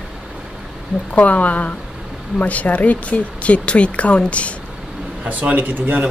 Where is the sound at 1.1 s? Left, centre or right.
Left.